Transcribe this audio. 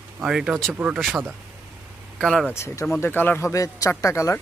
আর এটা হচ্ছে পুরোটা সাদা কালার আছে। এটার মধ্যে কালার হবে চারটা কালার।